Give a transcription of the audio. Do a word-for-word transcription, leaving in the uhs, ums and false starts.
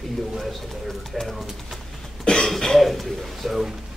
P O S of whatever town is added to it. So.